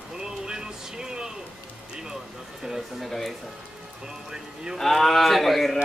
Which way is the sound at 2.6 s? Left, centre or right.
Centre.